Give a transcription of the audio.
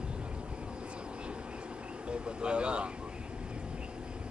Epá, Vai all'angolo.